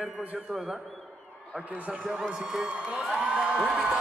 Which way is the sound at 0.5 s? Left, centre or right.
Centre.